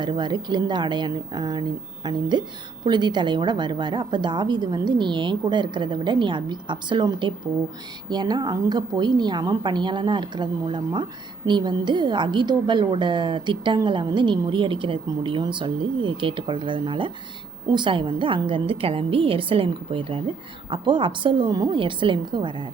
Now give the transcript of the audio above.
வருவார், கிழிந்த ஆடை அணிந்து புழுதி தலையோடு வருவார். அப்போ தாவீது வந்து நீ என் கூட இருக்கிறத விட நீ அப்சலோம்கிட்டே போ, ஏன்னா அங்கே போய் நீ அவன் பணியாளனாக இருக்கிறது மூலமாக நீ வந்து அகித்தோப்பேலோட திட்டங்களை வந்து நீ முறியடிக்கிறதுக்கு முடியும்னு சொல்லி கேட்டுக்கொள்கிறதுனால ஊசாய் வந்து அங்கேருந்து கிளம்பி எருசலேமுக்கு போயிடுறாரு. அப்போது அப்சலோமும் எருசலேமுக்கு வராரு.